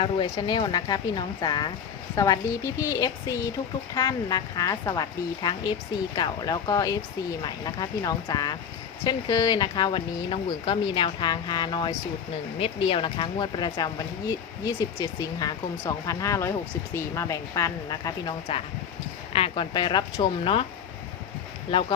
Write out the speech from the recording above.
รวย Channel นะคะพี่น้องจ๋าสวัสดีพี่ๆ FC ทุกๆท่านนะคะ สวัสดีทั้ง FC เก่าแล้วก็ FC ใหม่นะคะ พี่น้องจ๋าเช่นเคยนะคะ วันนี้น้องหวึงก็มีแนวทางฮานอยสูตร 1 เม็ดเดียวนะคะ งวดประจำวันที่ 27 สิงหาคม 2564 มาแบ่งปันนะคะ พี่น้องจ๋า ก่อนไปรับชมเนาะ เราก็